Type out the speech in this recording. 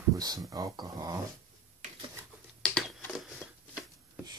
With some alcohol.